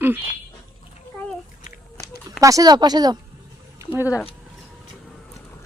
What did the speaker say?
পাশে যাও, পাশে যাও, দাঁড়াও।